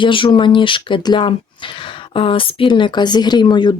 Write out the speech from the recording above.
В'яжу маніжки для спільника «Зігрій мою